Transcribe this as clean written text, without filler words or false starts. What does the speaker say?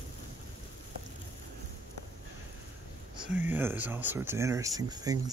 So yeah, there's all sorts of interesting things.